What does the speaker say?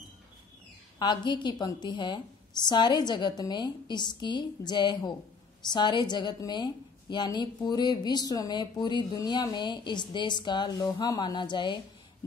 आगे की पंक्ति है, सारे जगत में इसकी जय हो। सारे जगत में यानी पूरे विश्व में, पूरी दुनिया में इस देश का लोहा माना जाए।